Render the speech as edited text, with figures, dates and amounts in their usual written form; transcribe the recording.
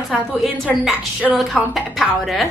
Satu International Compact Powder.